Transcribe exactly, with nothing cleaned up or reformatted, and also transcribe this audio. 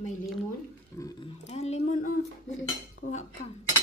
May lemon. Mm. Ayan, lemon oh. Kuha ka.